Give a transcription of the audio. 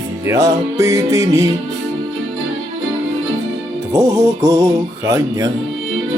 Я пити міць твого кохання.